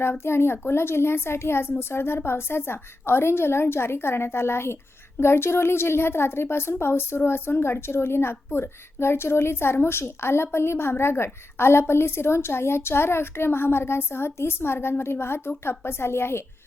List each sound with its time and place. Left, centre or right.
0.0 s a woman's voice: left